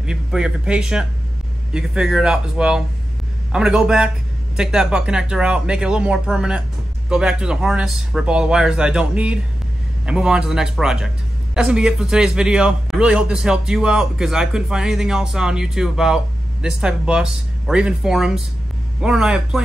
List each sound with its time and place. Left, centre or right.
0.0 s a man's voice: centre